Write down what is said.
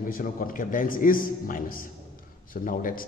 Of concave lens is minus. So now let's